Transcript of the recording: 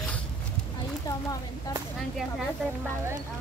Ahí te vamos a aventar. Aunque sea tres.